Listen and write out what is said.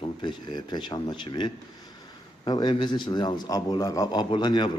Pləkanına kimi. Və bu evimizin içində yalnız aboylar qalıb. Aboylar niyə vurulub?